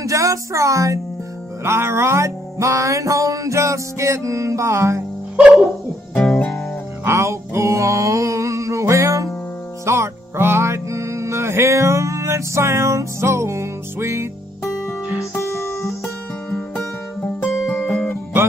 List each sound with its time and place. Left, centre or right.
0.0 s music: right
6.1 s music: centre
7.1 s music: right
9.8 s music: right
15.1 s guitar: left
16.7 s music: left
17.6 s guitar: left